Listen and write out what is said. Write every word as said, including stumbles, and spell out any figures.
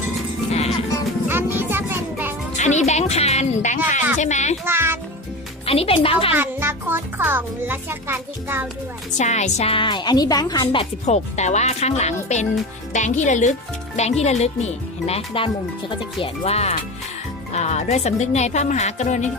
อ่า อันนี้จะเป็นแบงค์ อันนี้แบงค์พันแบงค์พันใช่ไหม งาน อันนี้เป็นแบงค์พัน สวรรคตของรัชกาลที่เก้าด้วย ใช่ใช่ อันนี้แบงค์พันแบบ สิบหก แต่ว่าข้างหลังเป็นแบงค์ที่ระลึก แบงค์ที่ระลึกนี่ เห็นไหมด้านมุมเขาก็จะเขียนว่าอ่าด้วยสำนึกในพระมหากรุณาธิ